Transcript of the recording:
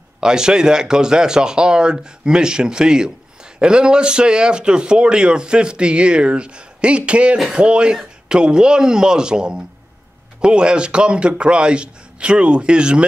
I say that because that's a hard mission field. And then let's say after 40 or 50 years, he can't point to one Muslim who has come to Christ through his ministry.